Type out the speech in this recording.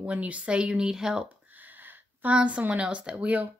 When you say you need help, find someone else that will.